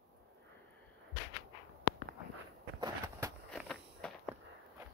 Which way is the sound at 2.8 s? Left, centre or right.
Centre.